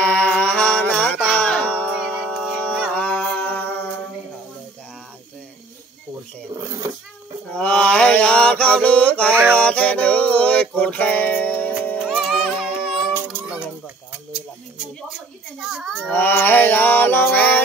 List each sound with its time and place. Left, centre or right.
0.0 s music: centre
2.0 s a sound: centre
3.1 s music: left
6.5 s a sound: right
7.4 s mantra: centre
9.3 s a sound: right
9.6 s music: left
12.2 s music: centre
13.1 s child singing: right
15.6 s baby cry: centre
16.1 s music: left